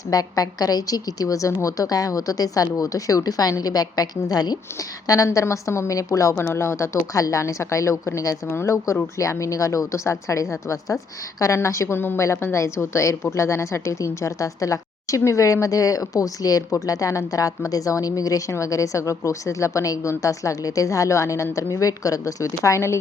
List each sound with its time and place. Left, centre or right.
0.1 s a woman's voice: left
6.3 s a woman's voice: left